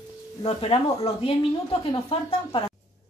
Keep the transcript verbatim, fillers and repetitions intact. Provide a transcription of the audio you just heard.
Lo esperamos los diez minutos que nos faltan para...